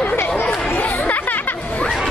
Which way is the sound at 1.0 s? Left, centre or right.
Left.